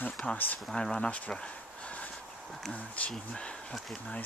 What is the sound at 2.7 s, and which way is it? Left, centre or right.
Speech, left.